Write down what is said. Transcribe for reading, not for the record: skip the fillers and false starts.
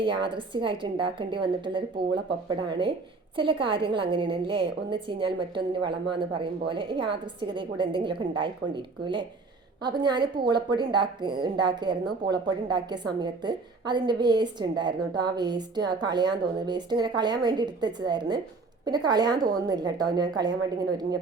യാദൃശ്ചികമായിട്ട് ഉണ്ടാക്കേണ്ടി വന്നിട്ടുള്ളൊരു പൂള പപ്പടമാണ്. ചില കാര്യങ്ങൾ അങ്ങനെയാണല്ലേ, ഒന്ന് ചീഞ്ഞാൽ മറ്റൊന്നിന് വളമാന്ന് പറയും പോലെ യാദൃശ്ചികതയെ കൂടെ എന്തെങ്കിലുമൊക്കെ ഉണ്ടായിക്കൊണ്ടിരിക്കും അല്ലേ. അപ്പം ഞാൻ പൂളപ്പൊടി ഉണ്ടാക്കിയായിരുന്നു. പൂളപ്പൊടി ഉണ്ടാക്കിയ സമയത്ത് അതിന്റെ വേസ്റ്റ് ഉണ്ടായിരുന്നു കേട്ടോ. ആ വേസ്റ്റ് കളയാൻ തോന്നുന്നു, വേസ്റ്റ് ഇങ്ങനെ കളയാൻ വേണ്ടി എടുത്ത് വെച്ചതായിരുന്നു. പിന്നെ കളയാൻ തോന്നുന്നില്ല കേട്ടോ. ഞാൻ കളയാൻ വേണ്ടി ഇങ്ങനെ ഒരുങ്ങിയപ്പോൾ.